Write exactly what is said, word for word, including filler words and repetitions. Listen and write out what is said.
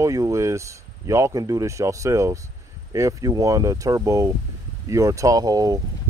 You is y'all can do this yourselves if you want to turbo your Tahoe.